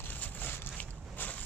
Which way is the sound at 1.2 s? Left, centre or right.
Left.